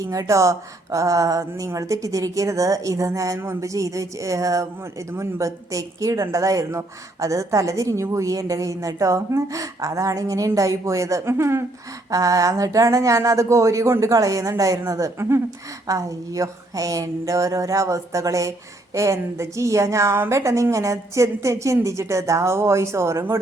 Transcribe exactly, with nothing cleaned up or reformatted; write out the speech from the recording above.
കേട്ടോ. നിങ്ങൾ തെറ്റിദ്ധരിക്കരുത്, ഇത് ഞാൻ മുൻപ് ചെയ്ത് വെച്ച് ഇത് മുൻപത്തേക്ക് ഇടേണ്ടതായിരുന്നു. അത് തല തിരിഞ്ഞു പോയി എന്റെ കയ്യിൽ നിന്ന് കേട്ടോ. അതാണ് ഇങ്ങനെ ഉണ്ടായി പോയത്. എന്നിട്ടാണ് ഞാനത് കോരി കൊണ്ട് കളയുന്നുണ്ടായിരുന്നത്. അയ്യോ, എന്റെ ഓരോരോ അവസ്ഥകളെ എന്ത് ചെയ്യാ. ഞാൻ പെട്ടെന്ന് ഇങ്ങനെ ചിന്തിച്ചിട്ട് ഇതാ വോയിസ് ഓവറും കൊടുത്തു.